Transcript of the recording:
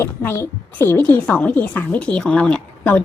ใน 4 วิธี 2 วิธี 3 วิธีของเราเนี่ยเรา